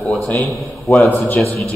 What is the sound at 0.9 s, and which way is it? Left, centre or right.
Speech, left.